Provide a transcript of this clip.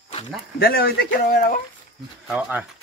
Dale, hoy te quiero ver a vos.